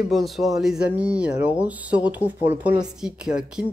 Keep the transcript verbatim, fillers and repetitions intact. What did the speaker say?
Bonsoir les amis, alors on se retrouve pour le pronostic.